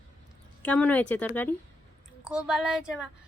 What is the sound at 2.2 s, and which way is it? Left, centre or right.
Speech, centre.